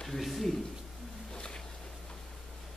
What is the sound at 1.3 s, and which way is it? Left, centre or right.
Music, left.